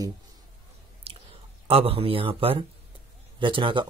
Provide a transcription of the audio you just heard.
अब हम यहाँ पर रचना का।